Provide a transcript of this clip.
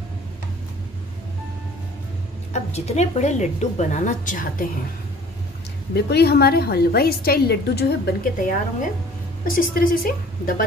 अब जितने बड़े लड्डू बनाना चाहते हैं, बिल्कुल ही हमारे हलवाई स्टाइल लड्डू जो है बनके तैयार होंगे। बस इस तरह से इसे दबा।